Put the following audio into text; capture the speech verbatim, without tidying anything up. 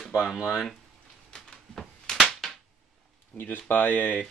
To buy online. You just buy a.